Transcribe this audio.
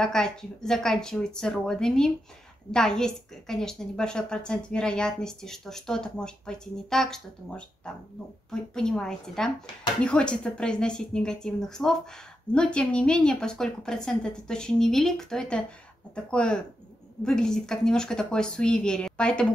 заканчивается родами. Да, есть, конечно, небольшой процент вероятности, что что-то может пойти не так, что-то может там, ну, понимаете, да? Не хочется произносить негативных слов, но, тем не менее, поскольку процент этот очень невелик, то это такое выглядит как немножко такое суеверие. Поэтому